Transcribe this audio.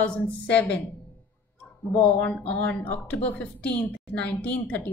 2007. Born on October 15th, 1931.